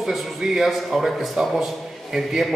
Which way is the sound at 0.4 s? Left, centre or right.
Centre.